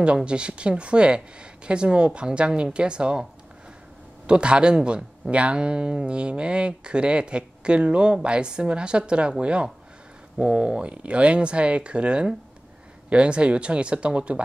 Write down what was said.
정지 시킨 후에 캐즈모 방장님께서 또 다른 분, 냥님의 글에 댓글로 말씀을 하셨더라고요. 뭐 여행사의 글은 여행사의 요청이 있었던 것도